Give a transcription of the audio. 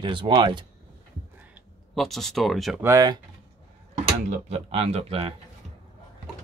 Wide. Lots of storage up there and up there.